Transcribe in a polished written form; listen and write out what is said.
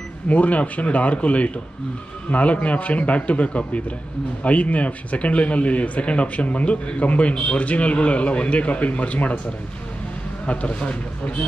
ಮೂರನೇ option dark light. ನಾಲ್ಕನೇ option back to back copy ಇದ್ದರೆ. ಐದನೇ ಆಪ್ಷನ್ ಸೆಕೆಂಡ್ ಲೈನಲ್ಲಿ ಸೆಕೆಂಡ್ ಆಪ್ಷನ್ ಬಂದು ಕಂಬೈನ್, ಒರಿಜಿನಲ್ಗಳು ಎಲ್ಲ ಒಂದೇ ಕಾಪಿಲಿ ಮರ್ಜ್ ಮಾಡೋ ಥರ ಇದೆ, ಆ ಥರ. ಒರಿಜಿನಲ್.